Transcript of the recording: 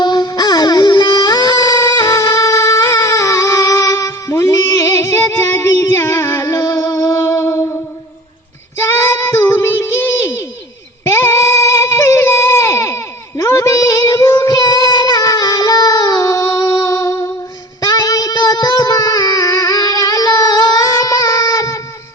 আল্লাহ, মনে এসে চাঁদি জালো। চাঁদ তুমি কি পেয়েছিলে নবীর বুকের আলো? তাই তো তোমার আলো আমার।